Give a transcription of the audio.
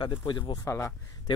Depois eu vou falar. Tem